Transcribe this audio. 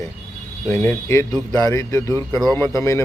તો એને એ દુઃખ દારિદ્ર્ય દૂર કરવામાં તમે એને.